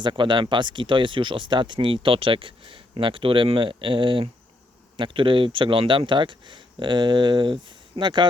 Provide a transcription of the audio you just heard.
Zakładałem paski, to jest już ostatni toczek, na który przeglądam, tak? Na